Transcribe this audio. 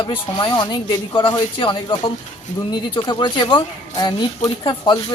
সময়ও অনেক দেরি করা হয়েছে, অনেক রকম দুর্নীতি চোখে পড়েছে এবং নিট পরীক্ষার ফল।